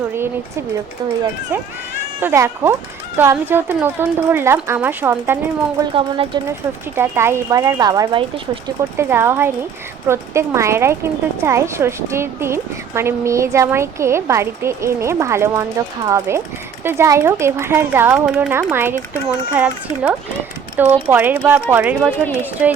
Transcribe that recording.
সরিয়ে নিচ্ছে, বিরক্ত হয়ে যাচ্ছে। তো দেখো, তো আমি যেহেতু নতুন ধরলাম আমার সন্তানের মঙ্গল কামনার জন্য ষষ্ঠীটা, তাই এবার আর বাবার বাড়িতে ষষ্ঠী করতে যাওয়া হয়নি। প্রত্যেক মায়েরাই কিন্তু চায় ষষ্ঠীর দিন মানে মেয়ে জামাইকে বাড়িতে এনে ভালো মন্দ খাওয়াবে। তো যাই হোক, এবার আর যাওয়া হলো না, মায়ের একটু মন খারাপ ছিল। তো পরের বছর নিশ্চয়ই।